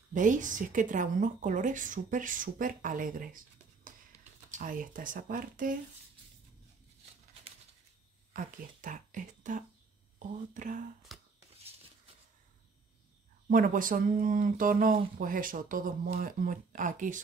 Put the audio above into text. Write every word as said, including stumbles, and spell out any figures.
¿Veis? Si es que trae unos colores súper, súper alegres. Ahí está esa parte. Aquí está esta otra. Bueno, pues son tonos, pues eso, todos muy, muy, aquí.